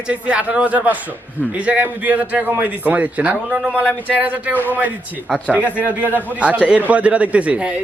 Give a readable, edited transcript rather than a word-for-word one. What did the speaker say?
চাইছি 18,500, এই জায়গায় আমি 2000 টাকা কমাই দিচ্ছি। কমাই দিচ্ছি না? আর অন্যান্য মাল আমি 4000 টাকা কমাই দিচ্ছি। আচ্ছা। ঠিক আছে, এটা 2025। আচ্ছা, এরপর যেটা দেখতেছি। হ্যাঁ।